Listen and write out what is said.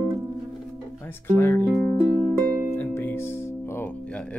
Nice clarity and bass. Oh, yeah,